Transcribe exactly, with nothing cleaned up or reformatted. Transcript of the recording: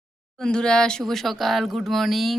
বন্ধুরা, শুভ সকাল, good morning.